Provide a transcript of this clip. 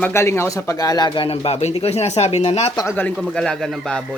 Magaling ako sa pag-aalaga ng baboy. Hindi ko sinasabi na napakagaling ko mag-alaga ng baboy.